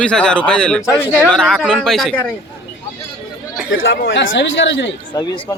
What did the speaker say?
20,000 रुपये दिले. बरं, आकलून पैसे. 26 करायचे रे. 26 पण.